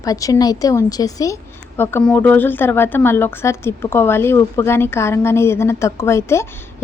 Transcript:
పచ్చడిని అయితే ఉంచేసి ఒక 3 రోజుల తర్వాత మళ్ళీ ఒకసారి తిప్పుకోవాలి. ఉప్పు కానీ కారం కానీ ఏదైనా తక్కువైతే.